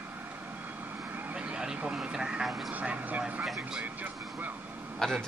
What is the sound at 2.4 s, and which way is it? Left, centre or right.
Speech, centre.